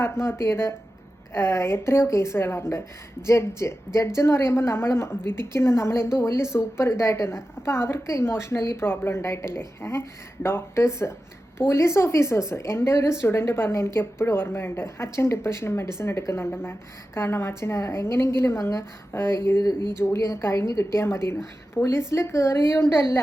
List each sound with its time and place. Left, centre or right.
0.0 s a woman's voice: left